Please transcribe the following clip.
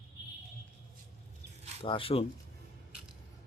তো আসুন।